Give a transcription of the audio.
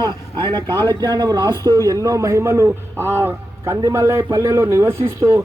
ఆయన కాలజ్ఞానం రాస్తూ ఎన్నో మహిమలు ఆ కందిమల్లయ్య పల్లెలో నివసిస్తూ.